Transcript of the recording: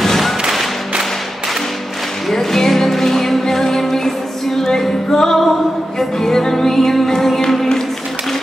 You're giving me a million reasons to let you go. You're giving me a million reasons to keep.